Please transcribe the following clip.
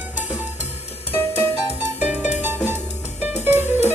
(no speech)